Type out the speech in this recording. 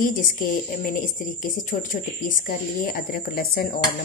जिसके मैंने इस तरीके से छोटे छोटे पीस कर लिए, अदरक, लहसुन और।